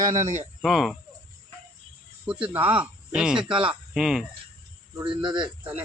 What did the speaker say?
ನನಗೆ. ಕೂತಿದ್ನಾ ಬೇಸಿಗೆ ಕಾಲ. ನೋಡಿ, ಇಲ್ಲದೆ ತಲೆ.